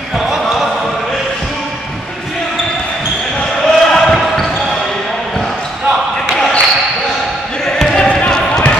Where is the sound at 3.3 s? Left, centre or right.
Centre.